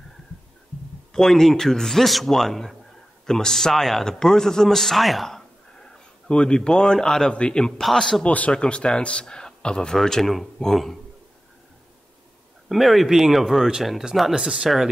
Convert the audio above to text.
Pointing to this one, the Messiah, the birth of the Messiah, who would be born out of the impossible circumstance of a virgin womb. Mary being a virgin does not necessarily